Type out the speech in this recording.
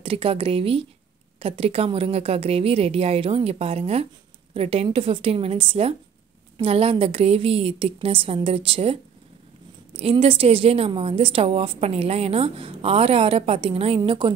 கத்திரிக்காய் முருங்கைக்காய் gravy ready ஆகிடும். இங்கே பாருங்கள், ஒரு 10 to 15 மினிட்ஸில் நல்லா அந்த கிரேவி திக்னஸ் வந்துருச்சு. இந்த ஸ்டேஜ்லேயே நம்ம வந்து ஸ்டவ் ஆஃப் பண்ணிடலாம். ஏன்னா ஆற ஆற பார்த்திங்கன்னா இன்னும் கொஞ்சம்.